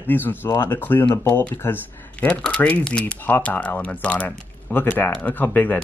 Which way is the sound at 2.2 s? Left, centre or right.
Centre.